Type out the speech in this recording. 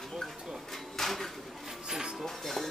Sist 8.